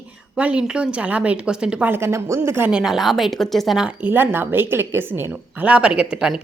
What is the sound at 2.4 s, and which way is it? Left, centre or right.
Speech, right.